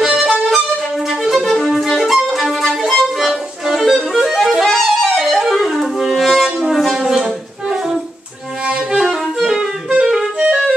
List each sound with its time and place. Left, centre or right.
0.0 s music: centre
9.1 s music: centre